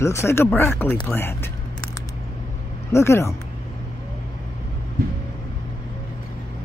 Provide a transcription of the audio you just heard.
Looks like a broccoli plant. Look at them.